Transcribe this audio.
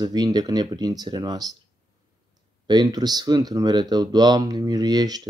Vindecă neputințele noastre. Pentru sfânt numele Tău, Doamne, miluiește.